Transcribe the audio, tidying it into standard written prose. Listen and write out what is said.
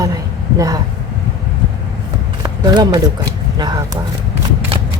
อะไรนะคะ แล้วเรามาดูกันนะคะว่า